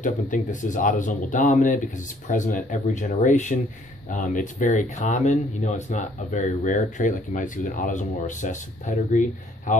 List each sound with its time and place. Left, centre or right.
0.0 s speech: left